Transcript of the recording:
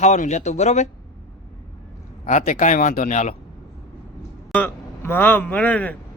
ખાવાનું લેતો, બરોબર? હા, તે કાંઈ વાંધો નહીં, હાલો. માં મરે ને.